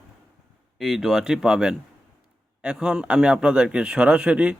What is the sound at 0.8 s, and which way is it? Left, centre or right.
A man's voice, centre.